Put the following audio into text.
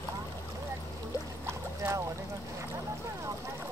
对啊，我那个。